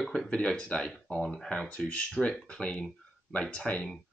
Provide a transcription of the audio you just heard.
A quick video today on how to strip, clean, maintain